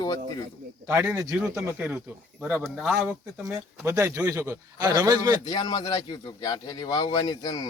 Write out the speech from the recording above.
હોત કર્યું હતું. કાઢીને જીરું તમે કર્યું હતું, બરાબર ને? આ વખતે તમે બધા જોઈ શકો. આ રમેશભાઈ ધ્યાનમાં જ રાખ્યું હતું કે આ ઠેલી વાવવાની છે ને.